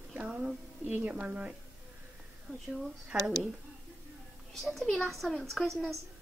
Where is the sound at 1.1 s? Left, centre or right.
Centre.